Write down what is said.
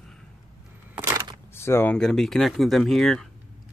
So I'm going to be connecting them here.